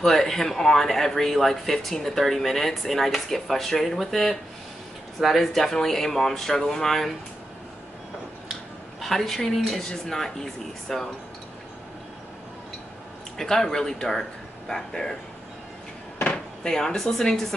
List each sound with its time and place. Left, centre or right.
0.0 s speech: centre
9.0 s speech: centre
13.4 s speech: centre
16.2 s drawer open or close: left
16.7 s speech: centre